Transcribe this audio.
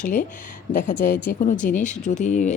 আসলে দেখা যায় যে কোনো জিনিস যদি